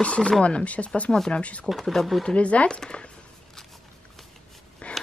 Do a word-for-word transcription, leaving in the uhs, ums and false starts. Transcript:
Сезонам. Сейчас посмотрим вообще, сколько туда будет влезать.